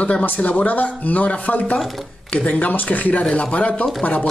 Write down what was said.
Nota más elaborada, no hará falta que tengamos que girar el aparato para poder.